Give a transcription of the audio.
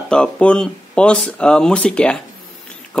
Ataupun pause musik ya.